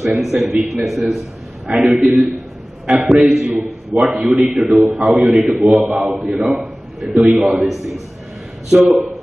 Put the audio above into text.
Strengths and weaknesses, and it will appraise you what you need to do, how you need to go about, doing all these things. So.